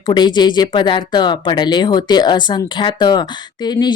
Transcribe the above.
पुढे जे जे पदार्थ पडले होते असंख्यात, ते.